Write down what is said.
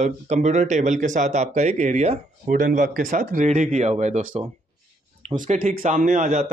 Computer table के साथ आपका एक area wooden work के साथ रेडी किया हुआ है दोस्तों। उसके ठीक सामने आ जाता।